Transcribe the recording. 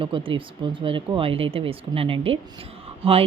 ఒక 3 స్పూన్స్ వరకు ఆయిల్ అయితే వేసుకున్నానండి. ఆయిల్.